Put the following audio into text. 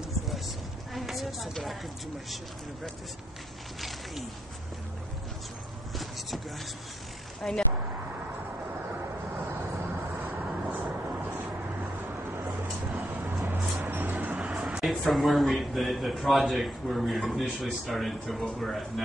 For us, so that I could do my shit in practice. Hey, fucking guys, right? These two guys. I know. From where the project where we initially started to what we're at now.